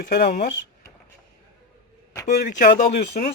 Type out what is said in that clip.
Falan var. Böyle bir kağıdı alıyorsunuz.